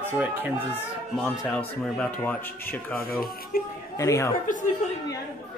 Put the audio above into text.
So we're at Kenza's mom's house and we're about to watch Chicago. Anyhow. Purposely putting me out of the